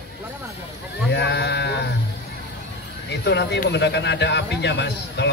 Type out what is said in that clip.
Ya, itu nanti menggunakan ada apinya, Mas. Tolong.